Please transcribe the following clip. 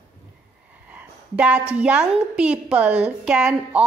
That young people can